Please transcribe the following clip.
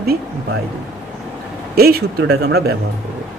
B by 2। এই সূত্রটাকে আমরা ব্যবহার করব।